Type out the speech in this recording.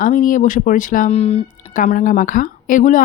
আমি নিয়ে বসে পড়েছিলাম কামরাঙা মাখা। এগুলো।